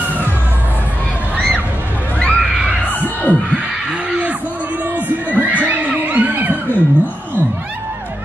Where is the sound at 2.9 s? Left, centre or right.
Left.